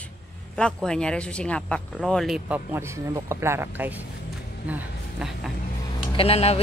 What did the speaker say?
Lagu hanya Susi ngapak lollipop ngori sini mbok keplarak guys. Nah. Kena.